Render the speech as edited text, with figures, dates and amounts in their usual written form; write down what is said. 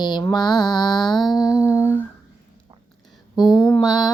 মা। Uma.